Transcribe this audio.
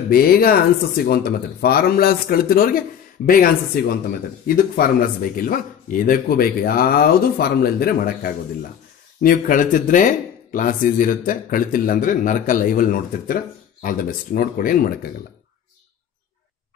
ಬೇಗ ಆನ್ಸರ್ ಸಿಗುವಂಥ method. Formulas ಕಲಿತಿರೋರಿಗೆ ಬೇಗ ಆನ್ಸರ್ ಸಿಗುವಂಥ ಮೆಥಡ್. ಇದಕ್ಕೆ ಫಾರ್ಮುಲಾಸ್ ಬೇಕಿಲ್ವಾ? ಇದಕ್ಕೂ ಬೇಕು. ಯಾವುದು ಫಾರ್ಮುಲಾ ಇಲ್ದಿರೆ ಮಾಡೋಕ್ಕಾಗೋದಿಲ್ಲ. ನೀವು ಕಲಿತಿದ್ರೆ ಕ್ಲಾಸ್ ಈಸಿ ಇರುತ್ತೆ, ಕಲಿತಿಲ್ಲ ಅಂದರೆ ನರಕ ಲೈವಲ್ಲಿ ನೋಡ್ತಿರ್ತೀರ. All the best, ನೋಡ್ಕೊಳ್ಳಿ, ಏನು ಮಾಡೋಕ್ಕಾಗಲ್ಲ.